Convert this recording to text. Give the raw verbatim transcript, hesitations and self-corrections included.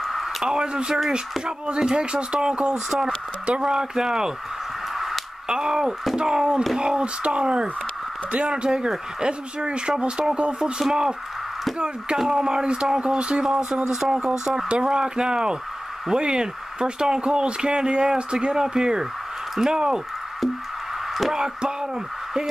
Oh, in some serious trouble as he takes a Stone Cold Stunner. The Rock now. Oh, Stone Cold Stunner. The Undertaker in some serious trouble. Stone Cold flips him off. Good God Almighty, Stone Cold Steve Austin with the Stone Cold Stunner. The Rock now. Waiting for Stone Cold's candy ass to get up here. No. Rock bottom. He